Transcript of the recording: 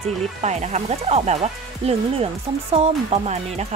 G Lip ไปนะคะ มันก็จะออกแบบว่าเหลืองๆส้มๆประมาณนี้นะคะ